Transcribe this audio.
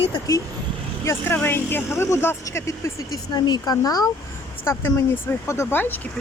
Такий яскравенький. А ви, будь ласка, підписуйтесь на мій канал, ставте мені свої вподобайки.